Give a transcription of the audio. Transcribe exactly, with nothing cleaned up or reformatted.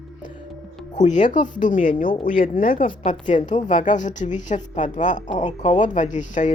Ku jego zdumieniu u jednego z pacjentów waga rzeczywiście spadła o około dwadzieścia jeden.